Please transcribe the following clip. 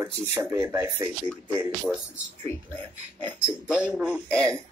Everybody favorite baby daddy voice in the street land. And today we in